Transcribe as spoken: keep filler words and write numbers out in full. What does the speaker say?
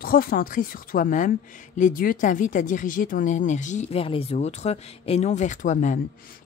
Trop centré sur toi-même, les dieux t'invitent à diriger ton énergie vers les autres et non vers toi-même.